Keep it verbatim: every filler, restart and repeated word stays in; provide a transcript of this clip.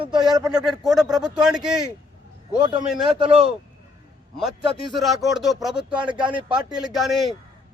ఏర్పడినటువంటి కూటమి ప్రభుత్వానికి కూటమి నేతలు మచ్చ తీసుకురాకూడదు, ప్రభుత్వానికి కానీ పార్టీలకు కానీ.